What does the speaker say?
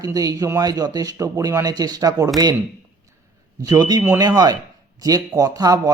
কিন্তু এই সময় যথেষ্ট পরিমাণে চেষ্টা করবেন। যদি মনে হয় যে কথা